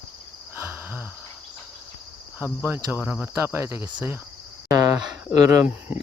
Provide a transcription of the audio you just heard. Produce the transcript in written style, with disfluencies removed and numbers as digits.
한번 저걸 한번 따봐야 되겠어요. 자, 으름.